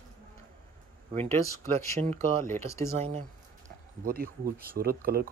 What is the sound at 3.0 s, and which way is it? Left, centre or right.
Speech, right.